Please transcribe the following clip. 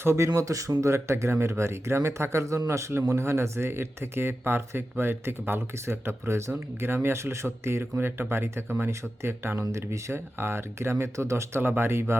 ছবির মতো সুন্দর একটা গ্রামের বাড়ি। গ্রামে থাকার জন্য আসলে মনে হয় না যে এর থেকে পারফেক্ট বা এর থেকে ভালো কিছু একটা প্রয়োজন। গ্রামে আসলে সত্যি এরকমের একটা বাড়ি থাকা মানে সত্যি একটা আনন্দের বিষয়। আর গ্রামে তো দশতলা বাড়ি বা